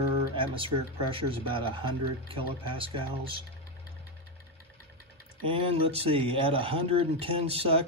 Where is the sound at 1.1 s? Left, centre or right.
Right.